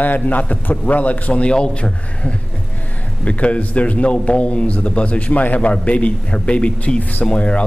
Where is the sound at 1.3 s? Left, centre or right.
Left.